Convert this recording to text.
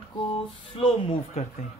को slow move करते हैं।